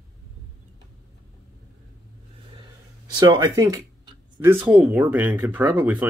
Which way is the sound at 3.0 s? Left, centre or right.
Centre.